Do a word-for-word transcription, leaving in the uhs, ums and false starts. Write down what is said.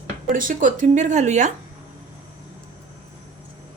थोडीशी कोथिंबीर घालूया.